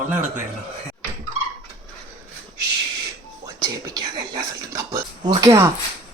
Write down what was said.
തുറന്നു കിടക്കുമായിരുന്നു. ഒച്ചയിപ്പിക്കാതെ എല്ലാ സ്ഥലത്തും തപ്പ്. ഓക്കെയാ.